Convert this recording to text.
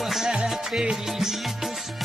है तेरी।